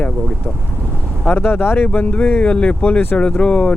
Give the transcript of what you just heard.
ಆಗೋಗಿತ್ತು. ಅರ್ಧ ದಾರಿ ಬಂದ್ವಿ, ಅಲ್ಲಿ ಪೊಲೀಸ್ ಹೇಳಿದ್ರು.